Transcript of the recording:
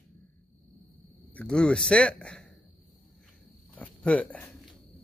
The glue is set. I've put